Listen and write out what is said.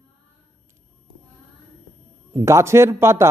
গাছের পাতা।